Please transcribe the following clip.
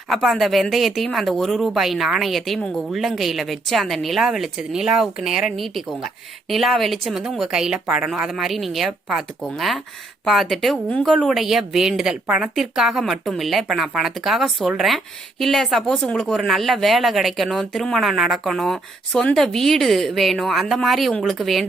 அப்போ அந்த வெந்தயத்தையும் அந்த 1 ரூபாய் நாணயத்தையும் உங்கள் உள்ளங்கையில் வச்சு அந்த நிலா வெளிச்சது நிலாவுக்கு நேராக நீட்டிக்கோங்க. நிலா வெளிச்சம் வந்து உங்கள் கையில் படணும். அது மாதிரி நீங்கள் பார்த்துக்கோங்க. பார்த்துட்டு உங்களுடைய வேண்டுதல் பணத்திற்காக மட்டும் இல்லை, இப்போ நான் பணத்துக்காக சொல்கிறேன், இல்லை சப்போஸ் உங்களுக்கு ஒரு நல்ல வேலை கிடைக்கணும், திருமணம் நடக்கணும், சொந்த வீடு வேணும், அந்த மாதிரி உங்களுக்கு.